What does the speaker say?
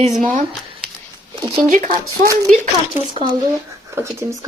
Griezmann. İkinci kart. Son bir kartımız kaldı. Paketimiz kaldı.